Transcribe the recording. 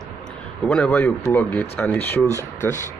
Whenever you plug it and it shows this.